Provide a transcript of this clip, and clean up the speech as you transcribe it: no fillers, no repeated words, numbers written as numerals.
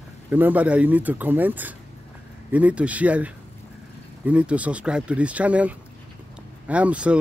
Remember that you need to comment, you need to share, you need to subscribe to this channel. I am still